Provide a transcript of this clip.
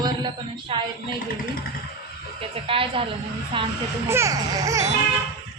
आवरलं पण शाळेत नाही गेली. तर त्याचं काय झालं ना, मी सांगते तुम्हाला सगळं.